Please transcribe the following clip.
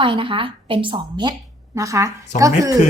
ไปนะคะเป็น 2 เม็ดนะคะ 2เม็ดคือ